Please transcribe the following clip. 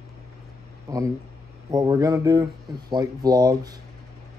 On what we're gonna do is like vlogs.